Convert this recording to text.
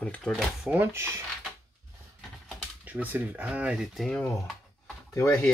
Conector da fonte. Deixa eu ver se ele... Ah, ele tem o